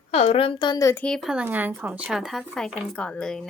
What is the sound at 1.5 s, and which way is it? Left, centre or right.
Speech, right.